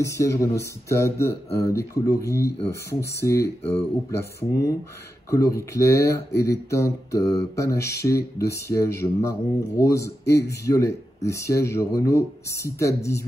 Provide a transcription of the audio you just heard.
Les sièges Renault Citade, des coloris foncés au plafond, coloris clairs et des teintes panachées de sièges marron, rose et violet. Les sièges Renault Citade 18.